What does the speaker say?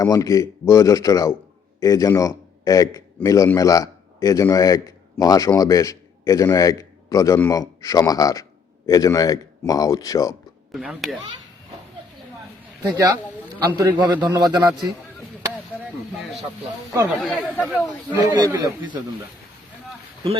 এমনকি বয়োজ্যেষ্ঠরাও। এ যেন এক মিলন মেলা, এ যেন এক মহাসমাবেশ, এ যেন এক প্রজন্ম সমাহার, এ যেন এক মহা উৎসব। থেকে আন্তরিকভাবে ধন্যবাদ জানাচ্ছি।